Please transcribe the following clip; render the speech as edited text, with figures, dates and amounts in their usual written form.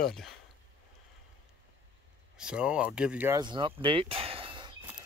Good. So I'll give you guys an update.